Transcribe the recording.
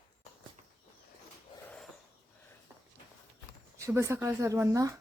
शुभ सकाळ सर्वांना.